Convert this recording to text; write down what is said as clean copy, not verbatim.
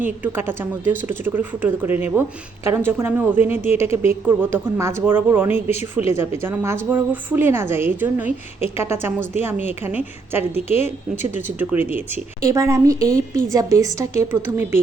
একটু কাঁটা চামচ দিয়ে ছোটো ছোটো করে ফুটো করে নেব, কারণ যখন আমি ওভেনে দিয়ে এটাকে বেক করব তখন মাঝ বরাবর অনেক বেশি ফুলে যাবে, যেন মাঝ বরাবর ফুলে না যায় এই জন্যই এই কাঁটা চামচ দিয়ে আমি এখানে চারিদিকে ছিদ্র ছিদ্র করে দিয়েছি। এবার আমি এই পিৎজা বেসটাকে প্রথমে বেক